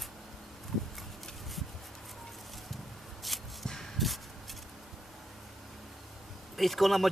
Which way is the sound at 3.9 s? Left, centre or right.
Centre.